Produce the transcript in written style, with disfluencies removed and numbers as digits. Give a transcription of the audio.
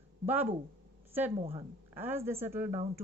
Babu, said Mohan, as they settled down to